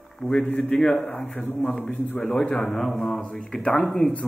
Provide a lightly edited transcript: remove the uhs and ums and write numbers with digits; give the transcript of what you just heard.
Wo wir diese Dinge versuchen mal so ein bisschen zu erläutern, ne? Um mal sich Gedanken zu